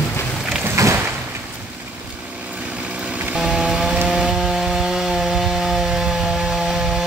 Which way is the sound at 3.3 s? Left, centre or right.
Centre.